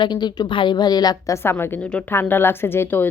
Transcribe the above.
কিন্তু একটু ভারী ভারী লাগতেছে, আমার কিন্তু একটু ঠান্ডা লাগছে, যেহেতু।